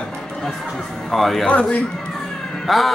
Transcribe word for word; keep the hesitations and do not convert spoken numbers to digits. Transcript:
That's what she said. Oh, yeah. Harley. Ah!